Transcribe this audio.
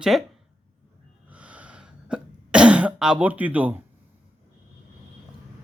আবর্তিত।